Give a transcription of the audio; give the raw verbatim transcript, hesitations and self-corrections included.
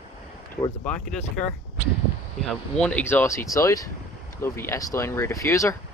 Towards the back of this car, you have one exhaust each side, lovely S-line rear diffuser.